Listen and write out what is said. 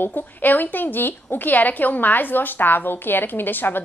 Eu entendi o que era que eu mais gostava, o que era que me deixava.